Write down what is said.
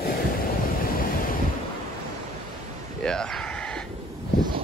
Yeah.